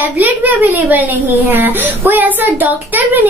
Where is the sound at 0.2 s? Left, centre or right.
Right.